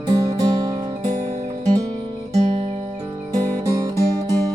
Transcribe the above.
(no speech)